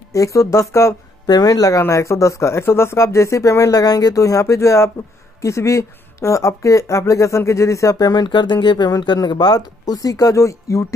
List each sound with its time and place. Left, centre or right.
0.1 s speech: left
1.2 s speech: left
3.8 s speech: left